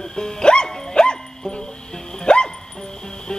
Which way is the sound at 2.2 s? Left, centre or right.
Left.